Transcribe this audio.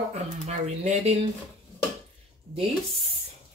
I'm marinating this.